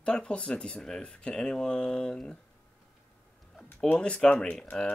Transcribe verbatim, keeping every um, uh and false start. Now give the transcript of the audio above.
Dark Pulse is a decent move. Can anyone... Oh, only Skarmory. Uh,